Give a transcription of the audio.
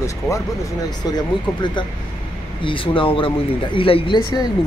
Escobar. Bueno, es una historia muy completa y hizo una obra muy linda. Y la iglesia del